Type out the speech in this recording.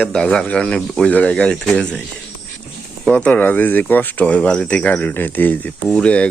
যার কারণে ওই জায়গায় গাড়ি থুয়ে যায়। কতটা যে কষ্ট হয় বাড়িতে গাড়ি উঠাইতে, এই যে পুরো।